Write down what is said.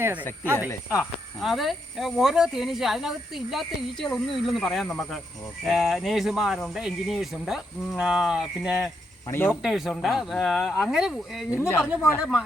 ശക്തിയല്ലേ? അത് ഓരോ തേനീച്ച അതിനകത്ത് ഇല്ലാത്ത ഈച്ചകളൊന്നും ഇല്ലെന്ന് പറയാം നമുക്ക്. നേഴ്സുമാരുണ്ട്, എഞ്ചിനീയേഴ്സുണ്ട്, പിന്നെ ഡോക്ടേഴ്സുണ്ട്, അങ്ങനെ എന്ന് പറഞ്ഞ പോലെ.